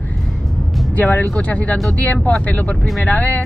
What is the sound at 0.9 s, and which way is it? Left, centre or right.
Speech, left.